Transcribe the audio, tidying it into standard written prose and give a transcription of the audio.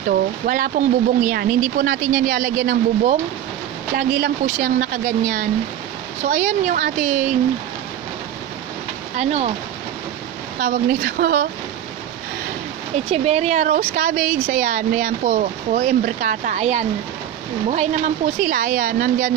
Wala pong bubong yan. Hindi po natin yan nilalagyan ng bubong. Lagi lang po siyang nakaganyan. So, ayan yung ating, ano, tawag nito, Echeveria rose cabbage. Ayan, ayan po. O, imbricata. Ayan. Buhay naman po sila. Ayan, nandyan.